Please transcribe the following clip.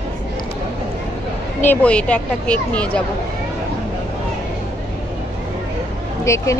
নেবো, এটা একটা কেক নিয়ে যাব, দেখে।